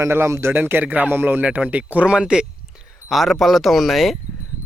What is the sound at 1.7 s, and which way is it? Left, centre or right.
Speech, right.